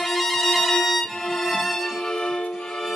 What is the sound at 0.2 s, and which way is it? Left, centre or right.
Music, centre.